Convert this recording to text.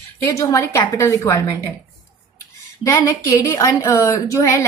ठीक है, जो हमारी कैपिटल रिक्वायरमेंट है। Then KD जो है।